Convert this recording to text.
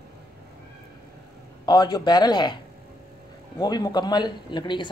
और जो बैरल है वो भी मुकम्मल लकड़ी के।